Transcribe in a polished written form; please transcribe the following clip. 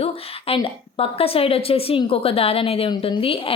And పక్క side వచ్చేసి ఇంకొక దారి అనేది ఉంటుంది.